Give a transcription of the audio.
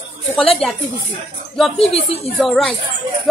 To collect their PVC. Your PVC is alright.